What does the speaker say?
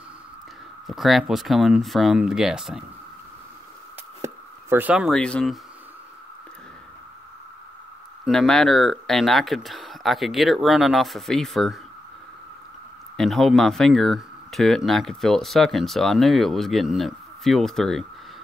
The crap was coming from the gas tank. For some reason, no matter, and I could get it running off of EFER and hold my finger to it, and I could feel it sucking, so I knew it was getting the fuel through.